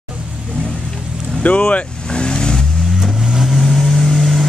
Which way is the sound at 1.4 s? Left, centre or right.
Left.